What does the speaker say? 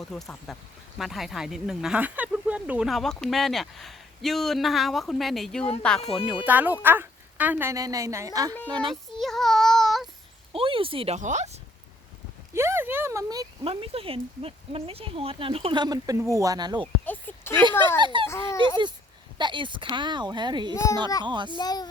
โทรศัพท์แบบมาถ่ายๆนิดนึงนะคะ ให้เพื่อนๆดูนะคะว่าคุณแม่เนี่ย ยืนนะคะ ว่าคุณแม่เนี่ยยืนตากฝนอยู่จ้าลูกอ่ะอ่ะไหนไหนไหนไหนอ่ะแล้วนะ I see horse. โอ้ you see the horse? Yeah, mommy ก็เห็นมันไม่ใช่ horse นะลูกนะมันเป็นวัวนะลูก It's a camel. That is cow, Harry. It's not horse. No.